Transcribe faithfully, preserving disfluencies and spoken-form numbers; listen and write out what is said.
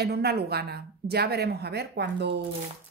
En una lugana. Ya veremos a ver cuando,